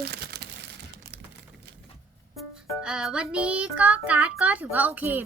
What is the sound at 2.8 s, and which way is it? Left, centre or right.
A child's voice, centre.